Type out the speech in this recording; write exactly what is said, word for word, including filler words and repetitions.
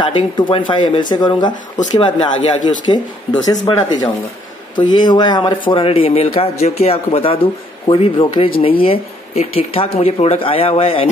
Starting two point five M L से करूंगा, उसके बाद मैं आगे आगे उसके डोसेस बढ़ाते जाऊंगा। तो ये हुआ है हमारे चार सौ एम एल का, जो कि आपको बता दूं कोई भी ब्रोकरेज नहीं है, एक ठीक ठाक मुझे प्रोडक्ट आया हुआ है।